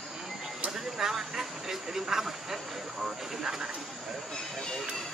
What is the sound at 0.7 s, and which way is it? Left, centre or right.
Speech, centre.